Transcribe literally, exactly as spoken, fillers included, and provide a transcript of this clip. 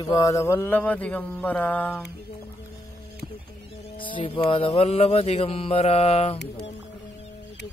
Sripada Vallabha Digambara, Sripada Vallabha Digambara.